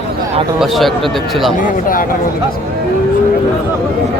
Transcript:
পাঁচশো একটা দেখছিলাম। ওটা 18 হলে।